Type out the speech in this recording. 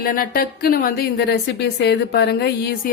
இல்லைன்னா டக்குன்னு வந்து இந்த ரெசிபியை செய்து பாருங்க. ஈஸியா.